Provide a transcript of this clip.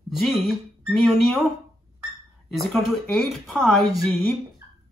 G mu nu is equal to 8 pi G.